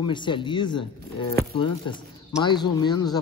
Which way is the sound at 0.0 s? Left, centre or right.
Centre.